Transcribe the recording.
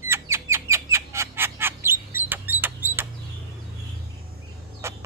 (no speech)